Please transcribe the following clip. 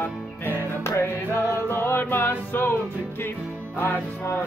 And I pray the Lord my soul to keep. I just want.